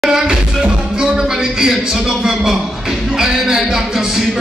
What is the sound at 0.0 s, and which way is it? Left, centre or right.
Music, centre.